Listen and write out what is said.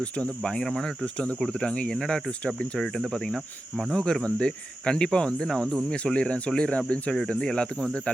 Twist வந்து பயங்கரமான twist வந்து கொடுத்துட்டாங்க. என்னடா ட்விஸ்ட் அப்படின்னு சொல்லிட்டு வந்து பார்த்தீங்கன்னா, மனோகர் வந்து கண்டிப்பாக வந்து நான் வந்து உண்மையை சொல்லிடுறேன் சொல்லிடுறேன் அப்படின்னு சொல்லிட்டு வந்து எல்லாத்துக்கும் வந்து.